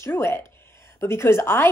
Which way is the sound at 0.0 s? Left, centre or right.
Left.